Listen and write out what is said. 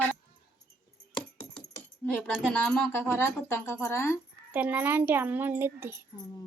నువ్వు ఎప్పుడైనా తిన్నావా వంకాయ కూర, గుత్తి వంకాయ కూర? తిన్నానంటే అమ్మ వండిద్ది.